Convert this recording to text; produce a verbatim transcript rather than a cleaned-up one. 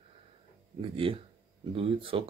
где дует сок.